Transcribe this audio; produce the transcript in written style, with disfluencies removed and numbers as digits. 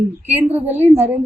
ಕೇಂದ್ರದಲ್ಲಿ ನರೇಂದ್ರ.